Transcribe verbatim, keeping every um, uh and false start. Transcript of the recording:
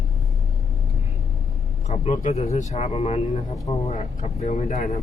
ขับรถก็จะช้าๆประมาณนี้นะครับ เพราะว่าขับเร็วไม่ได้นะ